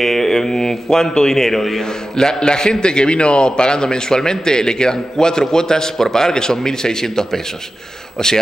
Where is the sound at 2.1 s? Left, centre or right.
Left.